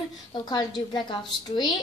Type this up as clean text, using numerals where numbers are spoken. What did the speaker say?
of Call of Duty Black Ops 3.